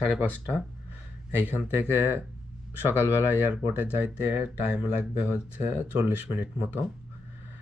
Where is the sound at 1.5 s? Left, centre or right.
Right.